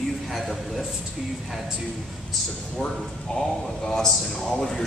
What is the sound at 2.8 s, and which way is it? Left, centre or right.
A man's voice, centre.